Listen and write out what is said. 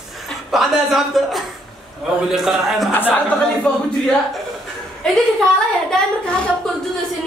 Maxaa dhahay asxaabta? Wili qaracay maxaa? Asxaabta Khaliif baa ku jiryaa. Idinka kaalay haddaa marka halkaa ku kala dudaysa.